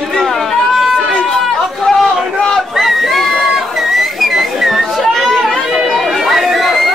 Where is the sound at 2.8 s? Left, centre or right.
Centre.